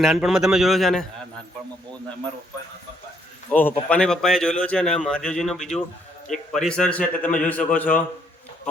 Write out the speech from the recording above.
નાનપણમાં તમે જોયો છે આને? હા, નાનપણમાં બહુ મારા પપ્પા. ઓહો, પપ્પાને પપ્પાએ જોયેલો છે. અને આ મહાદેવજીનું બીજું એક પરિસર છે તે તમે જોઈ શકો છો.